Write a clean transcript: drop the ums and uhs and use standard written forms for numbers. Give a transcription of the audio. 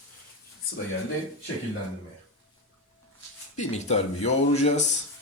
Sıra geldi şekillendirmeye. Bir miktar bir yoğuracağız.